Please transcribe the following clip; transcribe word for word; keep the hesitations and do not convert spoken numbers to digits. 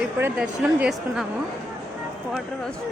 ఇప్పుడే దర్శనం చేసుకున్నాము. వాటర్.